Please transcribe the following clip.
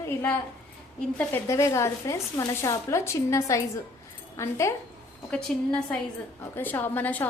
ఇలా ఇంత పెద్దవే కాదు ఫ్రెండ్స్, మన షాప్లో చిన్న సైజు అంటే ఒక చిన్న సైజు ఒక షాప్ మన షాప్.